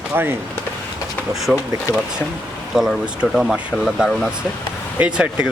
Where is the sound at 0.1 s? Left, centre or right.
Right.